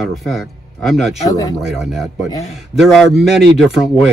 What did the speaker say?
Matter of fact, I'm not sure I'm right on that, but there are many different ways.